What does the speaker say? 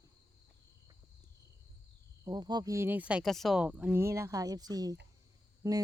โอ้ พ่อพีนี่ใส่กระสอบอันนี้นะคะ FC